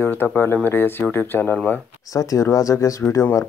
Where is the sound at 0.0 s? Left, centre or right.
Left.